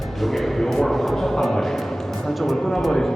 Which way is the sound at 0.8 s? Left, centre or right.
Centre.